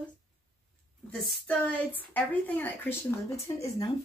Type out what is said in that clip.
The studs, everything that Christian Louboutin is known